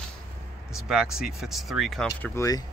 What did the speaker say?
This back seat fits three comfortably.